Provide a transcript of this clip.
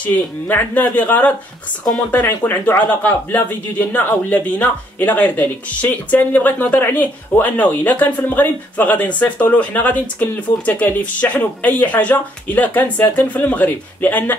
ما عندنا بغرض، خص ال commentaire يكون عنده علاقة ب la vidéo ديالنا أو لا بينا إلى غير ذلك. الشيء الثاني اللي بغيت نهضر عليه هو انه الا كان في المغرب فغادي نصيفطوا له، حنا غادي نتكلفوا بتكاليف الشحن وباي حاجة الا كان ساكن في المغرب، لأن.